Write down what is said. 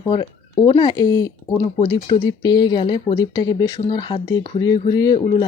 পর ও না এই কোনো প্রদীপ টদীপ পেয়ে গেলে প্রদীপটাকে বেশ সুন্দর হাত দিয়ে ঘুরিয়ে ঘুরিয়ে উলু।